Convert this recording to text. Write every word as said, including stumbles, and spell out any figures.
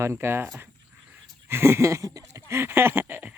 อนกะ